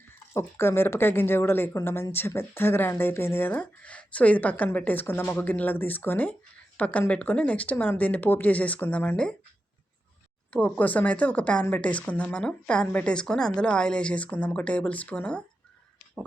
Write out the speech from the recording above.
ఒక్క మిరపకాయ గింజ కూడా లేకుండా మంచిగా మెత్తగా గ్రైండ్ అయిపోయింది కదా. సో ఇది పక్కన పెట్టేసుకుందాం, ఒక గిన్నెలోకి తీసుకొని పక్కన పెట్టుకొని నెక్స్ట్ మనం దీన్ని పోపు చేసేసుకుందామండి. పోపు కోసం అయితే ఒక ప్యాన్ పెట్టేసుకుందాం మనం. ప్యాన్ పెట్టేసుకొని అందులో ఆయిల్ వేసేసుకుందాం, ఒక టేబుల్ స్పూను.